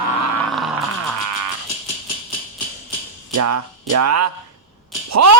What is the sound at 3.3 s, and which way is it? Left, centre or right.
Speech, right.